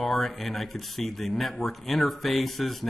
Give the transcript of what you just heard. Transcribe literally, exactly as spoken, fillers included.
And I could see the network interfaces.